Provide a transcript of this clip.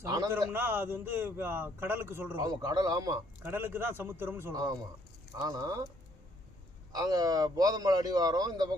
சமுத்திரம்னா அது வந்து கடலுக்கு சொல்றது. ஆமாம், கடல். ஆமாம், கடலுக்கு தான் சமுத்திரம்னு சொல்றோம். ஆமாம். ஆனால் அங்கே போதமலை அடிவாரம் இந்த பக்கம்.